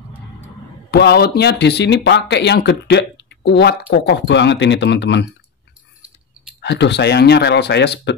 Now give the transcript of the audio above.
Bautnya di sini pakai yang gede, kuat, kokoh banget ini teman-teman. Aduh, sayangnya rel saya